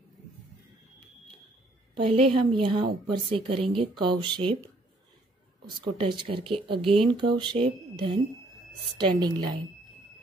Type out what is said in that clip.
पहले हम यहाँ ऊपर से करेंगे कर्व शेप, उसको टच करके again curve shape, then standing line.